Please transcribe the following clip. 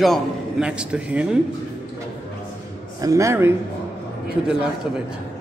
John next to him, and Mary to the left of it.